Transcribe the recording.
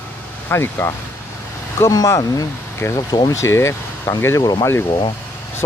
하니까 끝만 계속 조금씩 단계적으로 말리고.